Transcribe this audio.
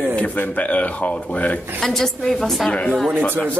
Give them better hardware. And just move us out. Yeah, when it turns